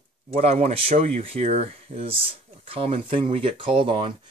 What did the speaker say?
What I want to show you here is a common thing we get called on.